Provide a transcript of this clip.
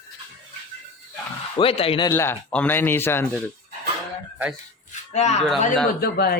ઓય તઈને જ લા, હમણાં નહીં સહન થતું. બસ, બીજો રાઉન્ડ. બધો.